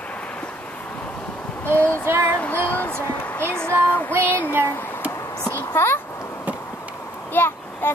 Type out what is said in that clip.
Loser, loser is a winner. See? Huh? Yeah.